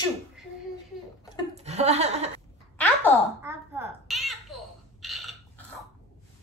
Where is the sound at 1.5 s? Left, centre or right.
Centre.